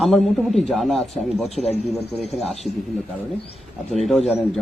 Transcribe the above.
আমার মোটামুটি জানা আছে, আমি বছর এক দুইবার করে এখানে আসি বিভিন্ন কারণে। আপনারা এটাও জানেন যে।